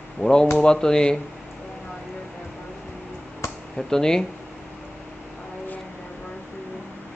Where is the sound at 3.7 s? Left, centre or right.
Centre.